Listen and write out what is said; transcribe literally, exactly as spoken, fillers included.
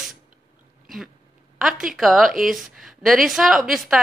Article is the result of this study.